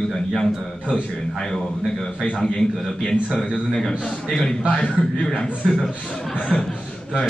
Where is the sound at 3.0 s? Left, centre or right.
Left.